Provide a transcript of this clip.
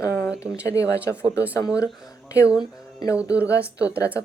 तुमच्या देवाच्या फोटोसमोर ठेवून नवदुर्गा स्तोत्राचं.